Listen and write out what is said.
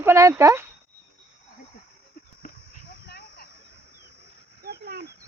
पण आहेत का?